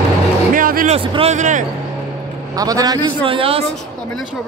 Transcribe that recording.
Μία δήλωση, πρόεδρε, από την αρχή της χρονιάς. Θα μιλήσει ο